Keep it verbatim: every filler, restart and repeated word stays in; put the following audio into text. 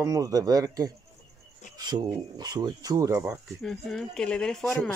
Vamos de ver que su, su hechura va que, Uh-huh, que le dé forma.